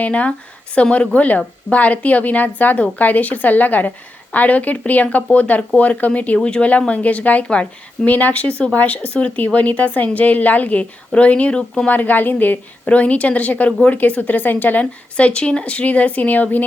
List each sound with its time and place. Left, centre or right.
0.0 s a woman's voice: left
11.9 s a woman's voice: left
15.1 s speech: left